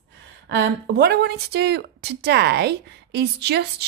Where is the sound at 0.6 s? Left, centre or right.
Right.